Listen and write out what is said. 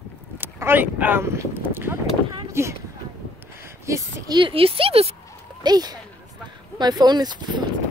You see this? Hey, my phone is.